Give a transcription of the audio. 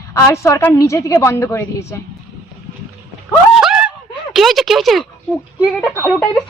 আর সরকার নিজে থেকে বন্ধ করে দিয়েছে। কি হয়েছে, কি হয়েছে? ও, কি এটা কালো টাইপের।